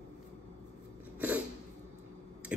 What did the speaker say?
If